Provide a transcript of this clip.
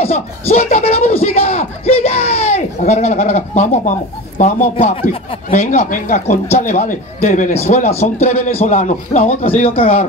¡Suéltame la música! ¡DJ! Agarra, agarra, agarra. Vamos, vamos, vamos, papi. Venga, venga, concha le vale. De Venezuela, son tres venezolanos. La otra se iba a cagar.